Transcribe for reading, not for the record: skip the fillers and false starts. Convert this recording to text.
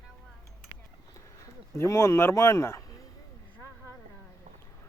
Димон, нормально? Загораю.